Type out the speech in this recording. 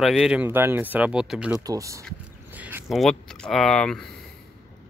Проверим дальность работы Bluetooth. Ну вот.